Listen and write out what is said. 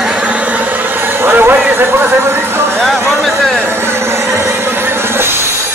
Ahora, güey, se póngase listo. Ya, fórmese.